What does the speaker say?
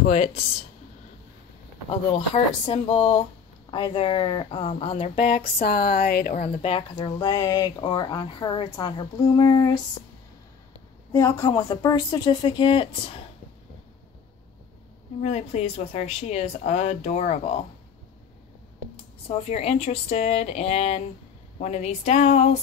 Put a little heart symbol either on their back side or on the back of their leg, or on her, it's on her bloomers. They all come with a birth certificate. I'm really pleased with her. She is adorable. So if you're interested in one of these dolls,